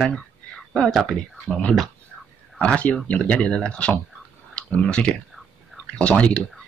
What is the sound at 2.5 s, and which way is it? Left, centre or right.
Speech, centre.